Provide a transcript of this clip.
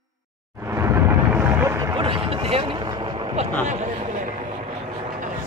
Photo.